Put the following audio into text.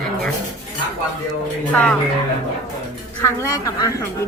อันเนี้ย ก็ ครั้งแรกกับอาหาร